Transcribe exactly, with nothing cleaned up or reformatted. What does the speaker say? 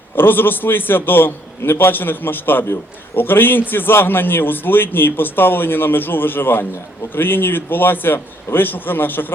Розрослися до небачених масштабів. Українці загнані у злидні і поставлені на межу виживання. В Україні відбулася вишукана шахрайська.